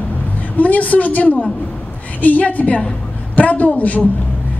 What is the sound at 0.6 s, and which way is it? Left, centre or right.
A woman's voice, left.